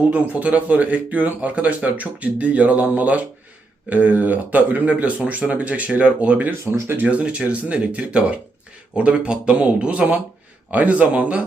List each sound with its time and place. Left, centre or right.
0.1 s speech: right